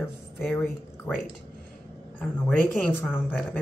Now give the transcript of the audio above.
They're very great. I don't know where they came from, but I've been